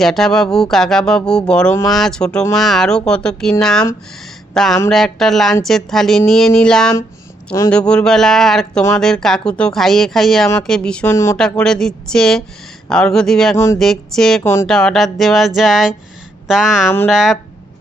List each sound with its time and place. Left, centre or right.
0.0 s speech: centre